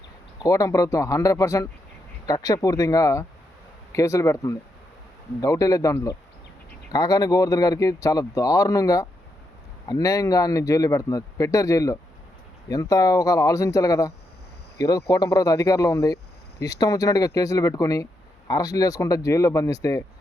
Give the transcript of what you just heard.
కూటమి ప్రభుత్వం 100% కక్షపూరితంగా కేసులు పెడుతుంది, డౌటే లేదు దాంట్లో. కాకాని గోవర్ధన్ గారికి చాలా దారుణంగా అన్యాయంగా ఆయన్ని జైల్లో పెడుతున్నారు, పెట్టారు జైల్లో. ఎంత ఒకళ్ళు ఆలోచించాలి కదా. ఈరోజు కూటమి ప్రభుత్వం అధికారంలో ఉంది, ఇష్టం వచ్చినట్టుగా కేసులు పెట్టుకొని అరెస్టులు చేసుకుంటూ జైల్లో బంధిస్తే.